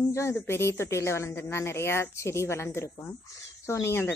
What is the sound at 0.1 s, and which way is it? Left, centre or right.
Speech, left.